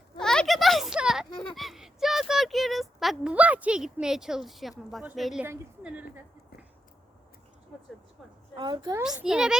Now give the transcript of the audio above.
Arkadaşlar çok korkuyoruz. Bak bu bahçeye gitmeye çalışıyor ama bak belli. Sen gitsin de nerede? Çıkma dışarı, çıkma. Arkadaşlar. Yine.